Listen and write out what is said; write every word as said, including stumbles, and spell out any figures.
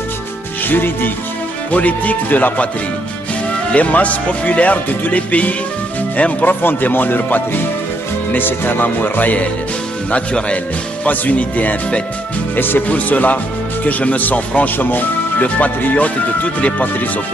Juridique, politique de la patrie. Les masses populaires de tous les pays aiment profondément leur patrie. Mais c'est un amour réel, naturel, pas une idée, un fait. Et c'est pour cela que je me sens franchement le patriote de toutes les patries.